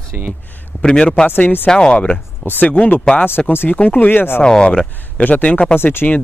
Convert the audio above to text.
Sim. O primeiro passo é iniciar a obra. O segundo passo é conseguir concluir essa obra. Eu já tenho um capacetinho.